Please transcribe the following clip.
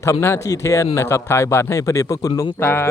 ทำหน้าที่แทนนะครับถ่ายบาตรให้พระเดชพระคุณหลวงตา